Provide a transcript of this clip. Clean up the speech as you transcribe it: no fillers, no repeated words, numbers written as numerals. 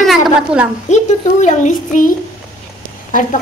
Mana tempat tulang? Itu tuh yang listrik. Harus.